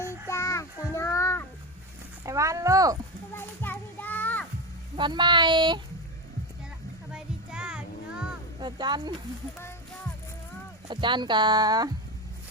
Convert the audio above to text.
จ้าพี่น้อง ไอ้วันลูก สบายดีจ้าพี่น้อง วันใหม่ สบายดีจ้าพี่น้อง อาจารย์ สบายดีจ้าพี่น้อง อาจารย์กะ